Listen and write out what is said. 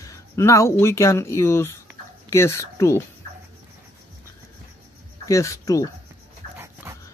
Now we can use case 2. Case 2.